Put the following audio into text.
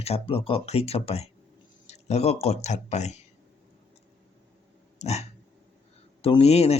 ครับเราก็คลิกเข้าไป แล้วก็กดถัดไป นะ ตรงนี้นะ